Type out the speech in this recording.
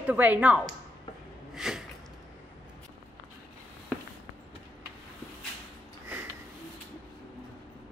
Away now.